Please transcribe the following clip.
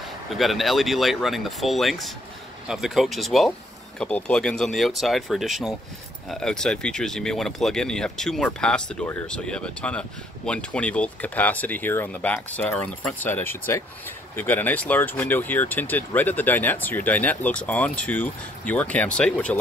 We've got an LED light running the full length of the coach as well. A couple of plug-ins on the outside for additional outside features you may want to plug in. And you have two more past the door here, so you have a ton of 120 volt capacity here on the back side, or on the front side, I should say. We've got a nice large window here tinted right at the dinette, so your dinette looks onto your campsite, which a